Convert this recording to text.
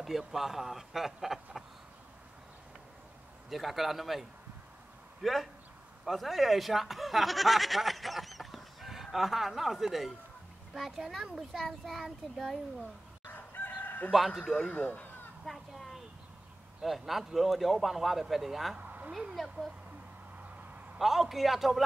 Adeɛ paa. Gye kakra no ma yi. Hwɛ, ɔsan yɛ ɛhwa. Aha, na ɔse dɛ yi. Pakyɛ na mbusa sɛ Auntie Dɔri wɔ. Woba Auntie Dɔri wɔ. Pakyɛ ayi. Eh, na Auntie Dɔri wɔ deɛ woba no hɔ abɛpɛ de, ha? Ne nne kɔ sukuu. Ah, okay, atɔbla.